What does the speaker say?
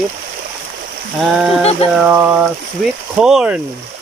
And sweet corn.